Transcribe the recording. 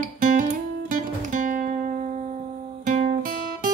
(no speech)